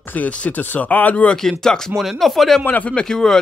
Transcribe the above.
Citizen. Hard working tax money. Enough of them money fi make the world.